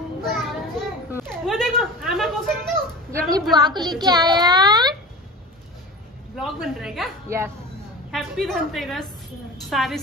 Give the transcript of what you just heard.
वो देखो आमा को, ये अपनी बुआ को लेके आया है। ब्लॉग बन रहा है क्या? यस। हैप्पी धनतेरस सारे।